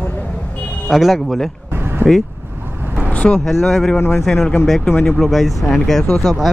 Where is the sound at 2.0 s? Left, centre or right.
Right.